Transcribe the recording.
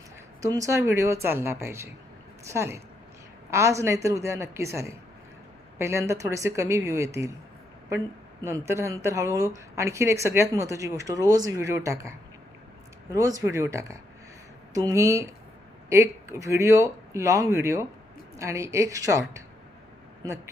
तुमचा व्हिडिओ चालला पाहिजे. चालेल, आज नाही तर उद्या नक्की चालेल. पहिल्यांदा थोडेसे कमी व्ह्यू येतील, पण नंतर नंतर हळूहळू. आणखीन एक सगळ्यात महत्त्वाची गोष्ट, रोज व्हिडिओ टाका, रोज व्हिडिओ टाका. तुम्ही एक video, long video आणि एक शॉर्ट नक्की.